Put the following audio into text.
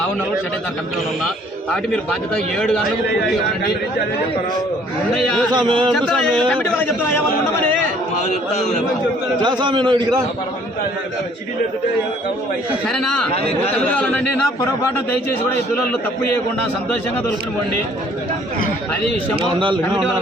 బాగున్న వాళ్ళు సెట్ అవుతారు కమిటీ వాళ్ళు ఉన్నా. కాబట్టి మీరు బాధ్యత 7 గంటలకు పూర్తిగా ఉండండి. ఉన్నాయా? చెప్తారా, కమిటీ వాళ్ళకి చెప్తారా, వాళ్ళు ఉండమని. స్వామి, నువ్వు ఇడికి రా. సరేనా? కమిటీ వాళ్ళు ఉండండి. నా పొరపాటున దయచేసి కూడా ఈ దులల్లో తప్పు చేయకుండా సంతోషంగా దొరుకుని పోండి. అది విషయము. ఉండాలి, కమిటీ వాళ్ళు.